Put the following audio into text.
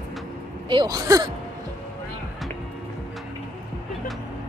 Ew.